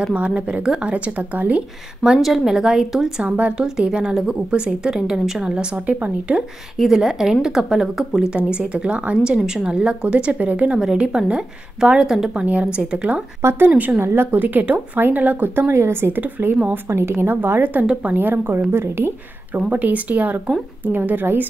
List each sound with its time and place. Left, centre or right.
0.1 s speech: centre
2.2 s a woman's voice: centre
3.2 s speech: right
3.5 s speech: centre
5.5 s speech: centre
6.8 s speech: centre
10.8 s speech: centre
13.4 s speech: right
13.7 s speech: right
14.0 s speech: right
15.7 s speech: right
16.7 s speech: right
19.7 s speech: right